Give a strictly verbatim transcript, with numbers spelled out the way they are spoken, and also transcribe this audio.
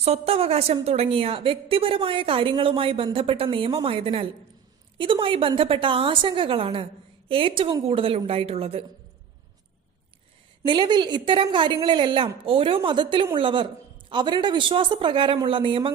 സ്വത്തവകാശം തുടങ്ങിയ വ്യക്തിപരമായ കാര്യങ്ങളുമായി ബന്ധപ്പെട്ട നിയമമായതിനാൽ ഇതുമായി ബന്ധപ്പെട്ട ആശങ്കകളാണ് ഏറ്റവും കൂടുതൽ ഉണ്ടായിട്ടുള്ളത്. നിലവിൽ ഇത്തരം കാര്യങ്ങളിലെല്ലാം ഓരോ മതത്തിലുമുള്ളവർ അവരുടെ വിശ്വാസപ്രകാരമുള്ള നിയമങ്ങൾ.